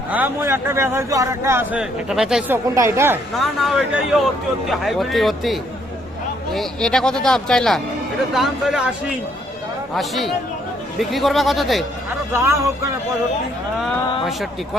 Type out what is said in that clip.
হ্যাঁ, মুই একটা বেচাইছো, আর একটা আছে। একটা বেচাইছো, কোনটা এটা? না না, ওইটাই অতি অতি হাইব্রিড। অতি অতি। এটা কত দাম চাইলা? এটা দাম চাইলে 80। 80। বিক্রি করবা কততে? আর যা হোক কেন, 65। 65।